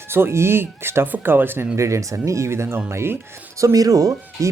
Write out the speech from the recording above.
So ఈ స్టఫ్కి కావాల్సిన ingredients అన్నీ ఈ విధంగా ఉన్నాయి. సో మీరు ఈ